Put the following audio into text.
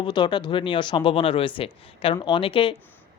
কবুতরটা ধরে নেওয়ার সম্ভাবনা রয়েছে। কারণ অনেকে